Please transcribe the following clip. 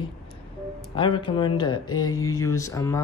I recommend you use a